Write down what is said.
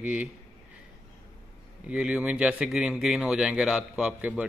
ये ल्यूमिन जैसे green green हो जाएंगे रात को आपके बर्ड।